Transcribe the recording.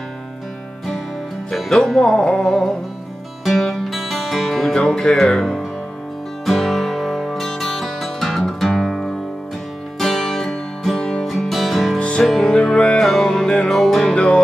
Than the one who don't care. Sitting around in a window.